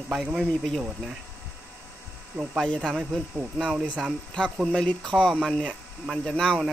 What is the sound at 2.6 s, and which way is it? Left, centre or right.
Speech, centre.